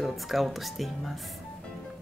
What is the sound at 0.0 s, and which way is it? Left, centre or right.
Speech, centre.